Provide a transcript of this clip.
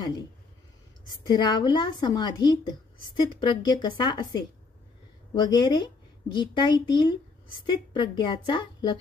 झाली. स्थिरावला समाधीत स्थितप्रज्ञ कसा असे वगैरे गीताईतील स्थितप्रज्ञाचा.